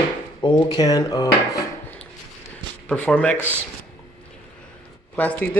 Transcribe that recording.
Old can of Performax Plasti.